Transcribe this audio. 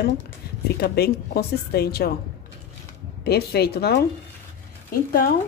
Fica bem consistente, ó. Perfeito, não? Então,